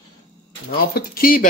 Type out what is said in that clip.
Now I'll put the key